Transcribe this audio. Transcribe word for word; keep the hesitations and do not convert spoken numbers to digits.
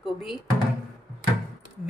को भी।